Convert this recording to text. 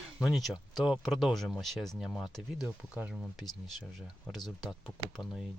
Ну нічого, то продовжимо ще знімати відео, покажемо вам пізніше вже результат покупаної.